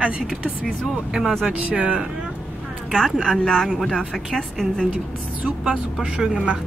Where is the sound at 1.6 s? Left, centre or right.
Right.